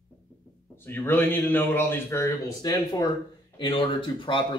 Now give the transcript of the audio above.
So you really need to know what all these variables stand for in order to properly